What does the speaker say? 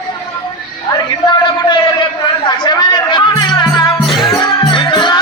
మరి కింద పడకుండా ఏం చెప్తున్నాడు? తక్షణమే.